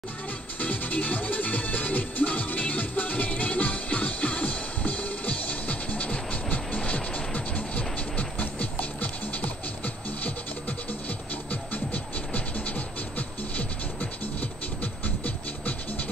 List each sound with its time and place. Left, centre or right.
0.6 s music: left
11.7 s music: left
14.4 s music: left